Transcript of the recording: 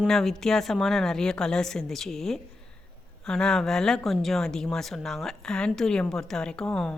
வித்தியாசமான நிறைய கலர்ஸ் இருந்துச்சு. ஆனால் விலை கொஞ்சம் அதிகமாக சொன்னாங்க. ஆந்தூரியம் பொறுத்த வரைக்கும்.